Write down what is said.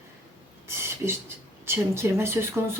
Bir çemkirme söz konusu.